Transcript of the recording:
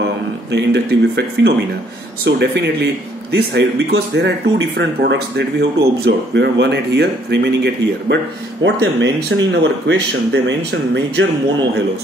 inductive effect phenomena. So definitely this, because there are two different products that we have to observe. We have one at here, remaining at here. But what they mention in our question, they mention major monohalo.